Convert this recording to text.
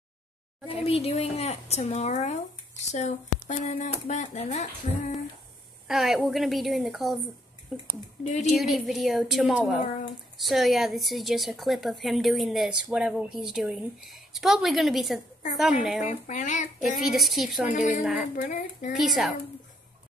We're gonna be doing that tomorrow. So, Alright, we're gonna be doing the Call of Duty video tomorrow. So yeah, this is just a clip of him doing this, whatever he's doing. It's probably gonna be the thumbnail if he just keeps on doing that. Peace out.